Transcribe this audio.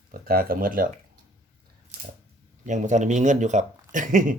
ปากกาก็หมดแล้ว ครับยังบ่ทันได้มีเงินอยู่ครับ